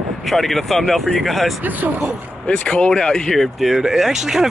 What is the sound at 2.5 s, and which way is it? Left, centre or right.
Speech, centre.